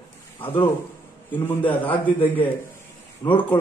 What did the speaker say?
ಆದರೂ ಇನ್ನು ಮುಂದೆ ಅದಾಗದಿದ್ದಂಗೆ ನೋಡ್ಕೊಳ್.